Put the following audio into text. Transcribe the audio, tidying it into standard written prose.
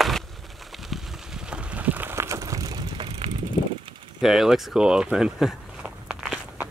Okay, it looks cool open.